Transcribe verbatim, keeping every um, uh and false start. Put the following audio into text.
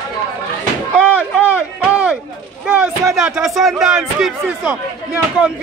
Oi, oi, oi! Don't say that a Sundance Kid sister. Me I come.